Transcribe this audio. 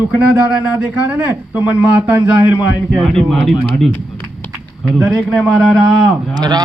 સુખના દાડા ના દેખાડે ને તો મન માતાને જાહેરમાં આવીને કહેજો. માડી માડી માડી ખરું. દરેકને મારા રામ. રામ.